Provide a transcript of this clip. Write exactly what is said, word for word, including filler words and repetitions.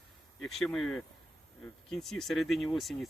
Якщо ми в кінці, в середині осені.